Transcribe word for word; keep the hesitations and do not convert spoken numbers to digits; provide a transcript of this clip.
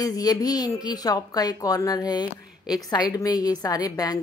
ये भी इनकी शॉप का एक कॉर्नर है। एक साइड में ये सारे बैंग।